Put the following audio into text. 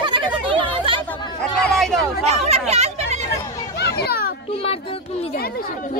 তোমার তো তুমি।